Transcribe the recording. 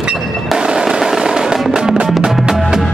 (no speech)